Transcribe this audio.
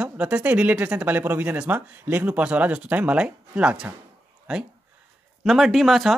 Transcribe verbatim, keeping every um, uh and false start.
र त्यस्तै रिलेटेड चाहिँ तपाईँले प्रोभिजन यसमा लेख्नुपर्छ होला जस्तो चाहिँ मलाई लाग्छ है। नम्बर डीमा छ।